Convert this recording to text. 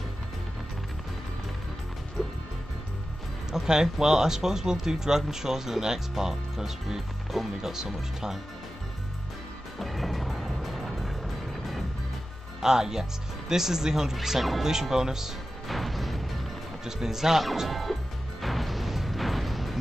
Okay, well, I suppose we'll do Dragon Shores in the next part, because we've only got so much time. Ah, yes. This is the 100% completion bonus. I've just been zapped.